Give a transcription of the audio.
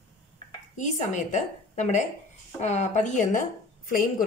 ഈ സമയത്ത് നമ്മുടെ പതിയൊന്ന് ഫ്ലെയിം.